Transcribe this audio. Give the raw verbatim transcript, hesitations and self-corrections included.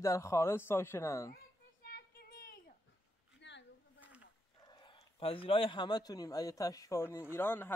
در خارج ساکنن. پذیرای همه تونیم. اگه تشریف آوردین ایران.